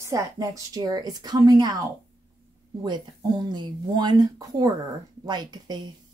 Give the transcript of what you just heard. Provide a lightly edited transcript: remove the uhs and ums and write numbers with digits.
Set next year is coming out with only one quarter like they